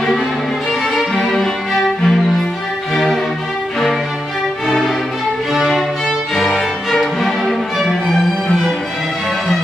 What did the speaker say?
(no speech)